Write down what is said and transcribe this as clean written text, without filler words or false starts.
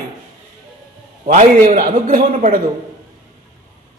ವಾಯುದೇವರ ಅನುಗ್ರಹವನ್ನು ಪಡೆದು.